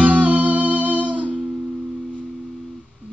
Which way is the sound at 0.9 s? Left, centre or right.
Right.